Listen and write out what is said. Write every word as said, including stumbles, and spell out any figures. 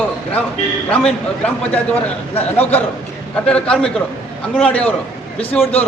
ಗ್ರಾಮ ಗ್ರಾಮೀಣ ಗ್ರಾಮ ಪಂಚಾಯತ್ ನೌಕರರು, ಕಟ್ಟಡ ಕಾರ್ಮಿಕರು, ಅಂಗನವಾಡಿಯವರು, ಬಿಸಿ ಊಟದವರು.